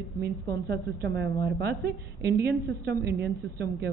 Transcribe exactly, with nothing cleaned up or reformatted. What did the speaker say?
Means कौन सा system है हमारे पास? Indian system. Indian system के।